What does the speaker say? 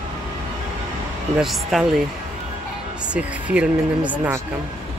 Даже столы с их фирменным знаком.